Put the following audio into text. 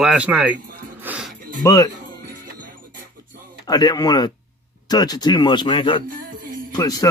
Last night, but I didn't want to touch it too much, man, 'cause I put stuff.